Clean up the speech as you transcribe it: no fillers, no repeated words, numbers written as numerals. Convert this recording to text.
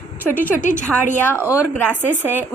छोटी छोटी झाड़ियाँ और ग्रासेस है।